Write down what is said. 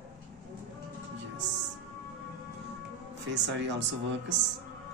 Yes, Face ID also works.